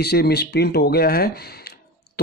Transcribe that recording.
से मिसप्रिंट हो गया है।